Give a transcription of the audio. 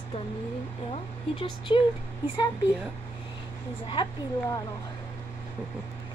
Done eating. Yeah, he just chewed. He's happy. Yeah. He's a happy little.